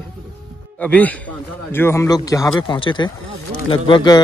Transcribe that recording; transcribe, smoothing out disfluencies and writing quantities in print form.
अभी जो हम लोग यहाँ पे पहुँचे थे लगभग।